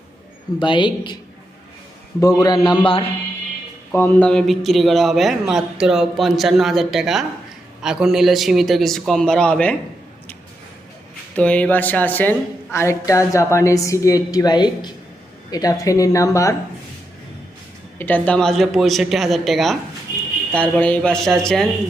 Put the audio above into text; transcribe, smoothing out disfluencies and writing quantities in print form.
Bike, বগুড়ার number, কম দামে বিক্রি করা হবে মাত্র 55,000 টাকা। এখন নিলে সীমিত কিছু কম বাড়া হবে। তো এই পাশে আসেন আরেকটা জাপানি CD 80 bike, এটা ফেনীর নাম্বার, এটার দাম আসবে 65,000 টাকা। তারপরে এই পাশে আছেন।